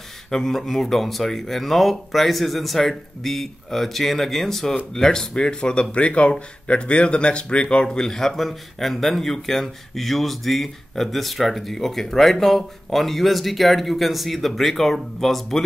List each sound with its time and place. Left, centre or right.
0.3 s speech: centre
8.0 s speech: centre